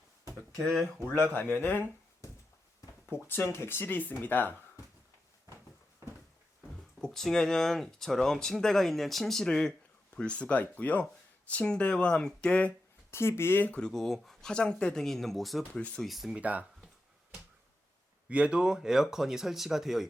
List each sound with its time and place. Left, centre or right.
0.6 s speech: centre
1.3 s speech: left
3.1 s speech: left
7.0 s speech: centre
13.1 s speech: left; by 13.9 s centre
13.9 s speech: centre
15.8 s speech: centre
16.0 s speech: centre
16.3 s speech: centre
18.3 s speech: centre